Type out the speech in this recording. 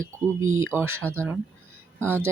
খুবই অসাধারণ।